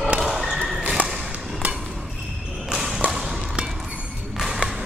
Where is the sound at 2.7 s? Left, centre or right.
Centre.